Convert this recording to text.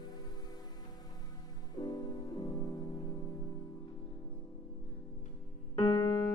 (no speech)